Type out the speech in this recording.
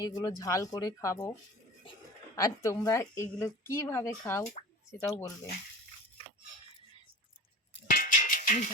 এগুলো ঝাল করে খাবো, আর তোমরা এগুলো কিভাবে খাও সেটাও বলবে। আমি।